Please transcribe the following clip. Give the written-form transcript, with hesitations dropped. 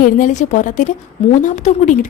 എഴുന്നള്ളിച്ച് പോരാത്തിന് മൂന്നാമത്തും കൂടി ഇങ്ങോട്ട്.